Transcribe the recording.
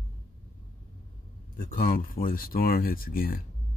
The calm before the storm hits again.